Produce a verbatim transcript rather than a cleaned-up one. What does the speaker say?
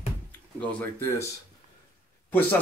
It goes like this. Pues.